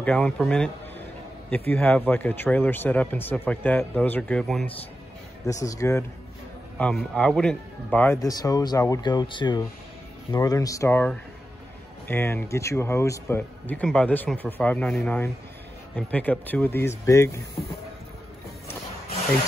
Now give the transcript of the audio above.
Gallon per minute. If you have like a trailer set up and stuff like that, those are good ones. This is good. I wouldn't buy this hose. I would go to Northern Star and get you a hose, but you can buy this one for $5.99 and pick up two of these big.